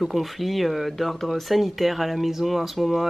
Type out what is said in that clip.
Conflits d'ordre sanitaire à la maison en ce moment.